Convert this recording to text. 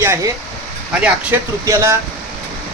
आहे आणि अक्षय तृतीयाला.